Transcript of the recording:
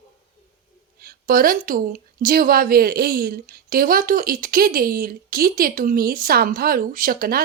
परंतु जेव्हा वेळ येईल तेव्हा तो इतके देईल की ते तुम्ही सांभाळू शकणार.